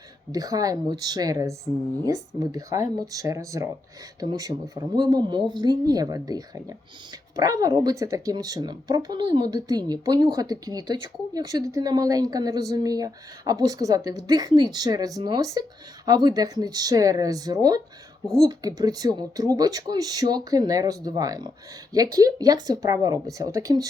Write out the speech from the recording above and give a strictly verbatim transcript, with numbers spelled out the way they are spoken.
Вдихаємо через ніс, ми вдихаємо через рот, тому що ми формуємо мовленнєве дихання. Вправа робиться таким чином. Пропонуємо дитині понюхати квіточку, якщо дитина маленька, не розуміє, або сказати: вдихни через носик, а видихни через рот, губки при цьому трубочкою, щоки не роздуваємо. Які, як це вправа робиться? Отаким